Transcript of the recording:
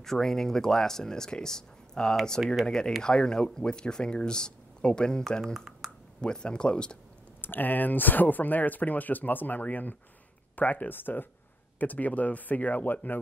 Draining the glass in this case. So you're going to get a higher note with your fingers open than with them closed. And so from there, it's pretty much just muscle memory and practice to get to be able to figure out what note.